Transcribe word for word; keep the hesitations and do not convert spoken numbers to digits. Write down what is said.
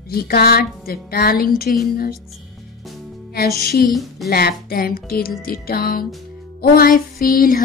Regard the darling dreamers as she left them till the dawn. Oh, I feel.